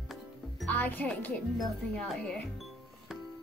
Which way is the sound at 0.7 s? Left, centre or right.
Left.